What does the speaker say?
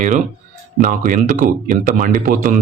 మీరు? నాకు ఎందుకు ఇంత మండిపోతుంది?